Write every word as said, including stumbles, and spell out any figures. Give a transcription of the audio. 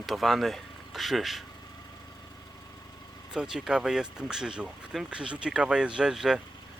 Montowany krzyż. Co ciekawe jest w tym krzyżu? W tym krzyżu ciekawa jest rzecz, że